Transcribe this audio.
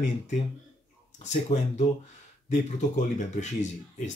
Seguendo dei protocolli ben precisi. E